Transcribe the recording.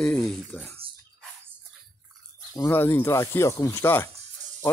Eita. Vamos entrar aqui, ó, como está.